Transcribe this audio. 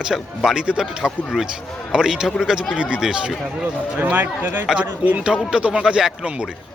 আচ্ছা, বাড়িতে তো একটা ঠাকুর রয়েছে, আবার এই ঠাকুরের কাছে পুজো দিতে এসছো। আচ্ছা, কোন ঠাকুরটা তোমার কাছে এক নম্বরে?